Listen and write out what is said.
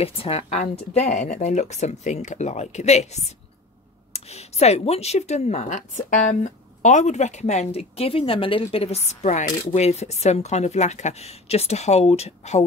Glitter, and then they look something like this. So once you've done that, I would recommend giving them a little bit of a spray with some kind of lacquer just to hold